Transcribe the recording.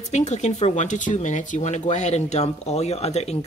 It's been cooking for 1 to 2 minutes. You want to go ahead and dump all your other ingredients.